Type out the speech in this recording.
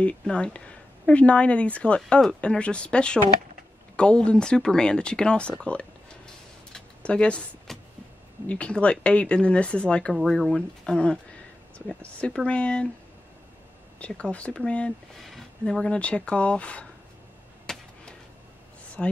8, 9. There's 9 of these collect. Oh, and there's a special golden Superman that you can also collect. So I guess you can collect 8, and then this is like a rare one. I don't know. So we got Superman. Check off Superman. And then we're going to check off